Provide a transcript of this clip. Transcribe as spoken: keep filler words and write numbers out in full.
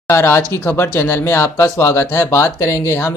आज की खबर चैनल में आपका स्वागत है। बात करेंगे हम।